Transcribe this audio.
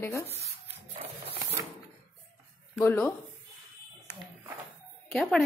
करेगा? बोलो, क्या पढ़ाई?